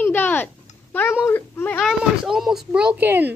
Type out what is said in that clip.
That? My armor is almost broken.